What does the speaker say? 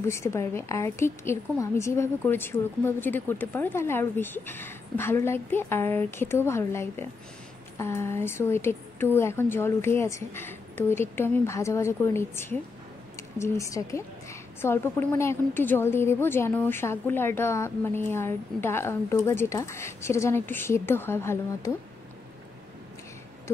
বুঝতে পারবে। আর ঠিক এরকম আমি যেভাবে করেছি ওরকমভাবে যদি করতে পারো তাহলে আরও বেশি ভালো লাগবে আর খেতেও ভালো লাগবে। সো এটা একটু এখন জল উঠে গেছে, তো এটা একটু আমি ভাজা ভাজা করে নিচ্ছি জিনিসটাকে। সো অল্প পরিমাণে এখন একটু জল দিয়ে দেবো যেন শাকগুলো আর মানে আর ডোগা যেটা সেটা যেন একটু সেদ্ধ হয় ভালো মতো। তো।